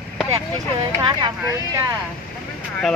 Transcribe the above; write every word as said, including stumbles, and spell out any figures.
แจกเฉยๆค่ะทำบุญจ้า